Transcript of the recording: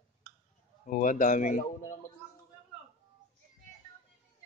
Oo, ang daming. Alauna na.